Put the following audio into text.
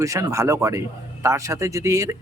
ভালো করে, তার সাথে যদি এর